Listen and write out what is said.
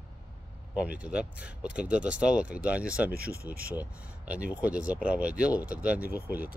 Помните, да? Вот когда достало, когда они сами чувствуют, что они выходят за правое дело, вот тогда они выходят.